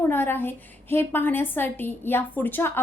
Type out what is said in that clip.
होणार आहे हे पाहण्यासाठी या पुढच्या.